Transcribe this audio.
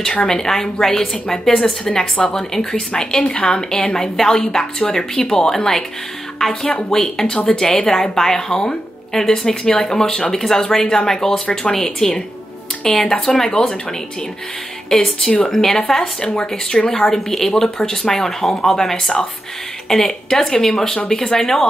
Determined, and I am ready to take my business to the next level and increase my income and my value back to other people. And like, I can't wait until the day that I buy a home. And this makes me like emotional because I was writing down my goals for 2018. And that's one of my goals in 2018, is to manifest and work extremely hard and be able to purchase my own home all by myself. And it does get me emotional because I know